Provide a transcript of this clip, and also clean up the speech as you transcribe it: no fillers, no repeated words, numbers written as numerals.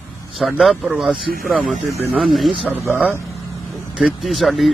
ساڈا پرواسی بھراواں تے بناں نہیں سردا۔ کھیتی ساڈی۔